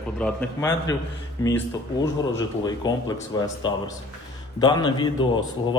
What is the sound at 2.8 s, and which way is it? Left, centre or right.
A man's voice, centre.